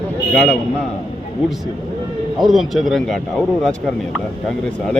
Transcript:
ಗಾಳವನ್ನು ಹೂಡಿಸಿದ್ದಾರೆ. ಅವ್ರದ್ದೊಂದು ಚದುರಂಗ ಆಟ. ಅವರು ರಾಜಕಾರಣಿ ಅಲ್ಲ, ಕಾಂಗ್ರೆಸ್ ಹಳೆ.